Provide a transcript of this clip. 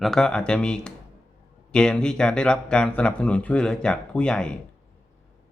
แล้วก็อาจจะมี เกณฑ์ที่จะได้รับการสนับสนุนช่วยเหลือจากผู้ใหญ่